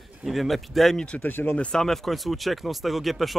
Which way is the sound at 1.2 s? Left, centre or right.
Left.